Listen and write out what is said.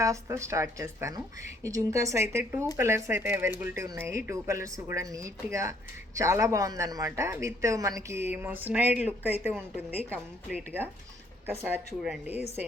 జుంకాస్తో start చేస్తాను. ఈ జుంకాస్ అయితే 2 కలర్స్ అయితే అవైలబిలిటీ ఉన్నాయి. 2 కలర్స్ కూడా నీట్గా చాలా బాగుందన్నమాట. విత్ మనకి మొసనైడ్ లుక్ అయితే ఉంటుంది కంప్లీట్గా. ఒక్కసారి చూడండి.